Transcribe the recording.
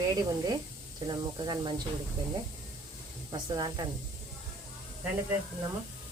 వేడిగా ఉంది చూడండి, ముక్క కానీ మంచిగా ఉడికిపోయింది, మస్తు కాలుతుంది. రండి ఫ్రెండ్స్ తిన్నాము.